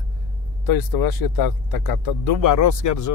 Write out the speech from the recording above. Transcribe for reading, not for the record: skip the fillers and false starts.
To jest to właśnie taka duma Rosjan, że